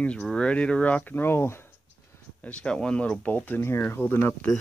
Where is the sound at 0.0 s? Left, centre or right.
Centre; by 1.6 s left.